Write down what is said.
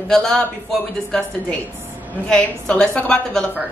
Villa before we discuss the dates. Okay, so let's talk about the villa first.